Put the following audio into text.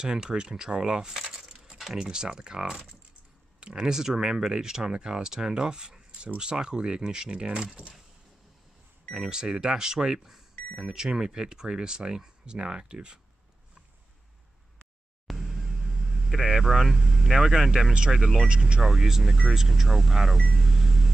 Turn cruise control off and you can start the car. And this is remembered each time the car is turned off. So we'll cycle the ignition again and you'll see the dash sweep and the tune we picked previously is now active. G'day everyone, now we're going to demonstrate the launch control using the cruise control paddle.